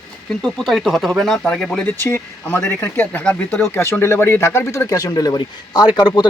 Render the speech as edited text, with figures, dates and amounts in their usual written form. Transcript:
কিন্তু প্রতারিত হতে হবে না। তার আগে বলে দিচ্ছি, আমাদের এখানে ঢাকার ভিতরেও cash on delivery, ঢাকার ভিতরে cash on delivery, আর কারো।